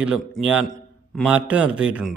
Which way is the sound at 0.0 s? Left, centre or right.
Centre.